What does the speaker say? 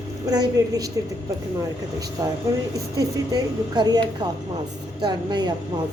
Burayı birleştirdik bakın arkadaşlar. Bunu istese de yukarıya kalkmaz. Dönme yapmaz.